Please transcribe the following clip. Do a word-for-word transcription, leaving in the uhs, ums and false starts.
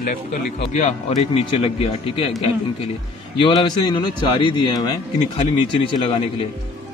Left का लिखा गया और एक नीचे लग गया, ठीक है, गैपिंग के लिए। ये वाला वैसे इन्होंने चार ही दिए हुए हैं कि खाली नीचे नीचे लगाने के लिए।